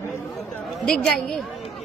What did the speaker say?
दिख जाएंगे।